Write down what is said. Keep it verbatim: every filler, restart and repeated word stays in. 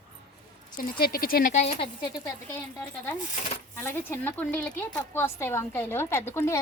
చిన్న చెట్టుకి చిన్నకాయ, పెద్ద చెట్టుకి పెద్దకాయ అంటారు కదా, అలాగే చిన్న కుండీలకి తక్కువ వస్తాయి వంకాయలు. పెద్ద కుండీ.